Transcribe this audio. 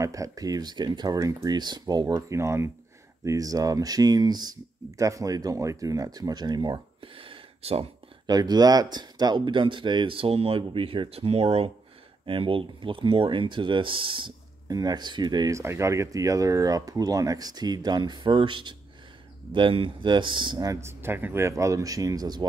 My pet peeves, getting covered in grease while working on these machines. Definitely don't like doing that too much anymore. So gotta do that. That will be done today. The solenoid will be here tomorrow, and we'll look more into this in the next few days. I gotta get the other Poulan XT done first, then this, and I technically have other machines as well.